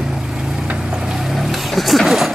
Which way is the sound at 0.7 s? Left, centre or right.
Centre.